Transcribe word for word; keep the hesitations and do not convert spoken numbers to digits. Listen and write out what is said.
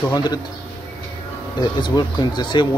two hundred uh, is working the same.